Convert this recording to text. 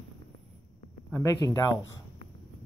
I'm making dowels.